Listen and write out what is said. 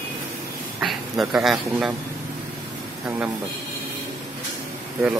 LKA 05 thang 5 bậc. Đây là